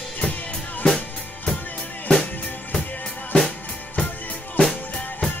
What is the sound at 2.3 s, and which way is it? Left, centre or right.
Drum, left.